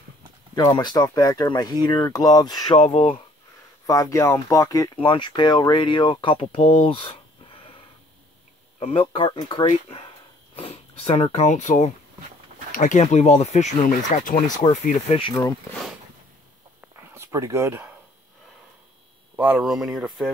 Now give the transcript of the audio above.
Got all my stuff back there, my heater, gloves, shovel, 5-gallon bucket, lunch pail, radio, couple poles, a milk carton crate, center console. I can't believe all the fishing room. It's got 20 square feet of fishing room. It's pretty good. A lot of room in here to fish.